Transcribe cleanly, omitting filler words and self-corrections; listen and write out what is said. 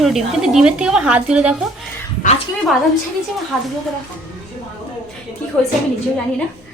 ডিম, কিন্তু ডিমের থেকে আমার হাতগুলো দেখো, আজকে আমি বাদাম ছাড়িয়েছি, আমার হাতগুলোকে দেখো কি হয়েছে আমি নিজেও জানি না।